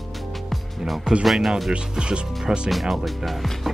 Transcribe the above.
You know, because right now it's just pressing out like that.